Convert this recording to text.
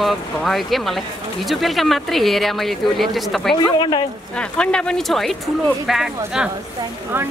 भयो के मलाई हिजो बेलुका मात्रै हेरेँ मैले त्यो लेटेस्ट तपाईँको। अन्डा पनि छ है, ठुलो ब्याग।